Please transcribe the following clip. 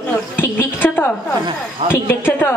ঠিক দেখছো তো? ঠিক দেখছো তো?